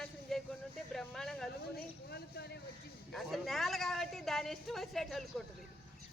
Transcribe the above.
నాశనం చేయకుండా ఉంటే బ్రహ్మాండంగా అల్లుకుని, అసలు నేల కాబట్టి దాని ఇష్టం వచ్చినట్టు అల్లుకుంటుంది.